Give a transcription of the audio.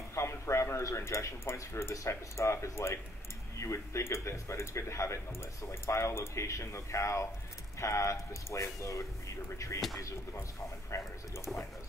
Common parameters or ingestion points for this type of stuff is like, you would think of this, but it's good to have it in a list. So like file, location, locale, path, display, load, read, or retrieve. These are the most common parameters that you'll find those.